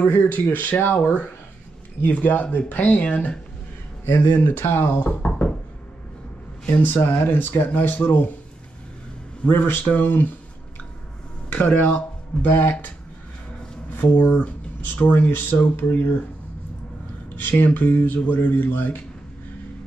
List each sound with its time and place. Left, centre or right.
0.0 s speech: left
5.2 s knock: left
6.7 s speech: left
9.5 s speech: left
11.5 s speech: left
14.1 s speech: left
17.4 s speech: left